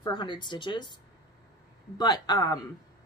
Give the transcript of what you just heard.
for 100 stitches. But,